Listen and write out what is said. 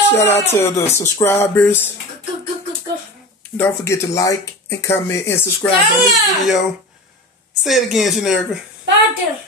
Shout out to the subscribers. Don't forget to like and comment and subscribe on this video. Say it again, Shanerica. Bye.